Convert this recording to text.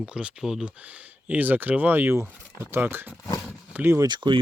Розплоду. І закриваю отак плівочкою.